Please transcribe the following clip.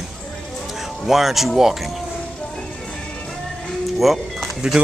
Why aren't you walking? Well, because